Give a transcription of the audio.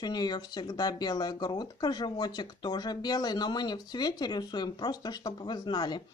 У нее всегда белая грудка, животик тоже белый, но мы не в цвете рисуем, просто чтобы вы знали.